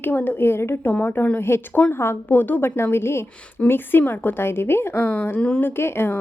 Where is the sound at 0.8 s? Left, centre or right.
Left.